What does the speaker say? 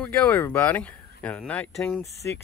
Here we go, everybody. Got a 1960.